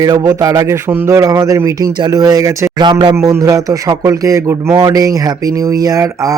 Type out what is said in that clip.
বেরোবো, তার আগে সুন্দর আমাদের মিটিং চালু হয়ে গেছে। রাম রাম বন্ধুরা, তো সকলকে good morning, happy new year.